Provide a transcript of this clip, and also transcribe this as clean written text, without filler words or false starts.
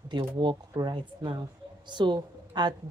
the work right now. So at